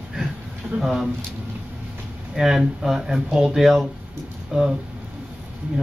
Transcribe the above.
And Paul Dale, you know,